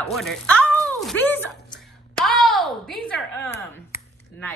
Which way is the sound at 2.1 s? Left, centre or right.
Centre.